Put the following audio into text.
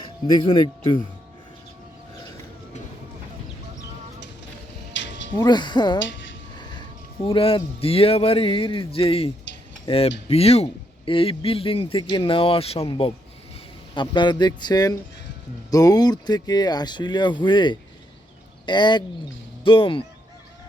দেখুন একটু, পুরা পুরা দিয়াবাড়ির যেই ভিউ এই বিল্ডিং থেকে নেওয়া সম্ভব। আপনারা দেখছেন দৌড় থেকে আশুলিয়া হয়ে একদম।